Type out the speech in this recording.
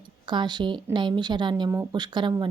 Kashi, నైమిశారణ్యము, Pushkaram.